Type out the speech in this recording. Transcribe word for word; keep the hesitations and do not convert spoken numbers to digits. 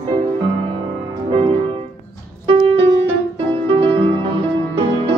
(no speech)